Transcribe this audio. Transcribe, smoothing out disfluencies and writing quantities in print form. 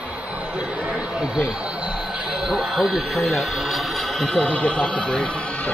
Hey, James, hold your train up until he gets off the bridge.